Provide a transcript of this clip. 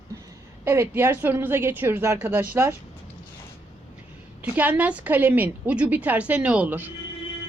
Evet, diğer sorumuza geçiyoruz arkadaşlar. Tükenmez kalemin ucu biterse ne olur?